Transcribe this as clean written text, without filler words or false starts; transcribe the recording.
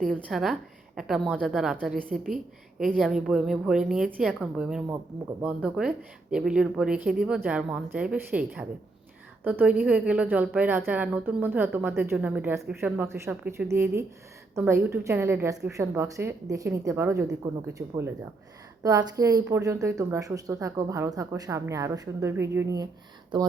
তেল ছাড়া একটা মজাদার আচার রেসিপি। এই যে আমি বয়মে ভরে নিয়েছি, এখন বয়মের বন্ধ করে টেবিলের উপর রেখে দিব, যার মন চাইবে সেই খাবে। তো তৈরি হয়ে গেল জলপাইয়ের আচার। আর নতুন বন্ধুরা, তোমাদের জন্য আমি ডেসক্রিপশন বক্সে সব কিছু দিয়ে দিই, তোমরা ইউটিউব চ্যানেলের ডেসক্রিপশন বক্সে দেখে নিতে পারো যদি কোনো কিছু ভুলে যাও। তো আজকে এই পর্যন্তই, তোমরা সুস্থ থাকো, ভালো থাকো, সামনে আরও সুন্দর ভিডিও নিয়ে তোমাদের।